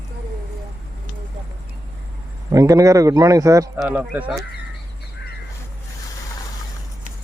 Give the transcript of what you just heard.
Venkanna గారు, good morning sir. నమస్తే sir.